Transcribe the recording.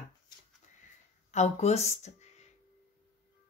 August.